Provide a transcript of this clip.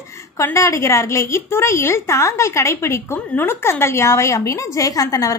கொண்டாடுகிறார்களே, இத்துறையில் தாங்கள் கடைபிடிக்கும் நுணுக்கங்கள் யாவை அப்படின்னு ஜெயகாந்தன் அவர்கள்.